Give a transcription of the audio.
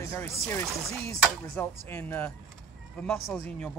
A very serious disease that results in the muscles in your